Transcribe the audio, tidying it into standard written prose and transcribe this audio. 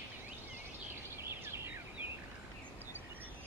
(no speech)